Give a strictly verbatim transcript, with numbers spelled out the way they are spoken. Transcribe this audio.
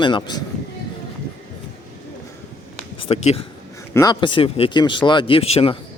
Напис. З таких написів, яким йшла дівчина.